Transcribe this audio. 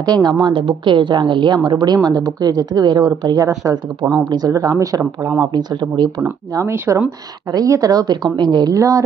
எங்கள் அம்மா அந்த புக்கு எழுதுறாங்க இல்லையா, மறுபடியும் அந்த புக்கு எழுதுறதுக்கு வேறு ஒரு பரிகார ஸ்தலத்துக்கு போகணும் அப்படின்னு சொல்லிட்டு ராமேஸ்வரம் போகலாம் அப்படின்னு சொல்லிட்டு முடிவு பண்ணோம். ராமேஸ்வரம் நிறைய தடவை போயிருக்கோம். எங்கள் எல்லாரும்.